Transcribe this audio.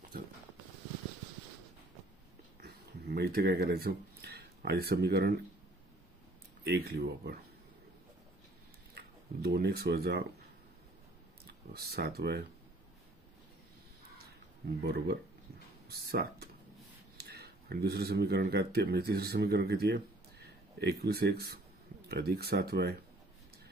मग इथे काय करायचं? आधी समीकरण 1 लिहू आपण. 2x वजा 7y बरोबर 7. आणि दुसरं समीकरण काय ते, म्हणजे तिसरं समीकरण किती आहे? 21x अधिक 7y.